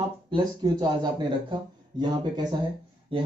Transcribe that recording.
Plus Q charge आपने रखा, यहाँ पे कैसा है? यहाँ।